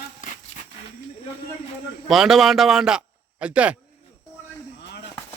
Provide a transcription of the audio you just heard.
വേണ്ട വേണ്ട വേണ്ട അജിത്തേ.